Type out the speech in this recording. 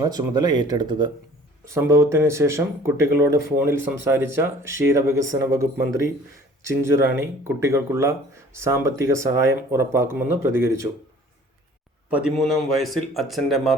ചുമതല ഏറ്റെടുത്തത്. സംഭവത്തിന് ശേഷം കുട്ടികളോട് ഫോണിൽ സംസാരിച്ച ക്ഷീരവികസന വകുപ്പ് മന്ത്രി ചിഞ്ചുറാണി കുട്ടികൾക്കുള്ള സാമ്പത്തിക സഹായം ഉറപ്പാക്കുമെന്ന് പ്രതികരിച്ചു. 13-ാം വയസ്സിൽ അച്ഛന്റെ.